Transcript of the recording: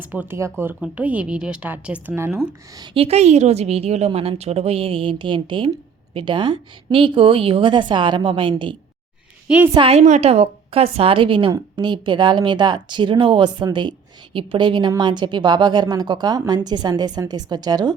మనస్ఫూర్తిగా కోరుకుంటూ ఈ వీడియో స్టార్ట్ చేస్తున్నాను. ఇక ఈరోజు వీడియోలో మనం చూడబోయేది ఏంటి అంటే, బిడ్డ నీకు యోగదశ ఆరంభమైంది. ఈ సాయి మాట ఒక్కసారి విను, నీ పెదాల మీద చిరునవ్వు వస్తుంది. ఇప్పుడే వినమ్మా అని చెప్పి బాబాగారు మనకు ఒక మంచి సందేశం తీసుకొచ్చారు.